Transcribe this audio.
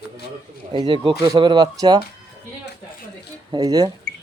এই যে গোখরো সাপের বাচ্চা, এই যে।